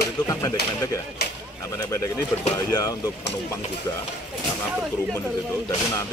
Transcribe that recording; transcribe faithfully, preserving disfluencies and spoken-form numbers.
Itu kan pendek-pendek ya. Nah, pendek-pendek ini berbahaya untuk penumpang juga karena berkerumun di situ. Jadi nanti.